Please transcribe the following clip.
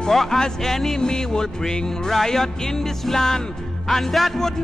For as enemy will bring riot in this land, and that would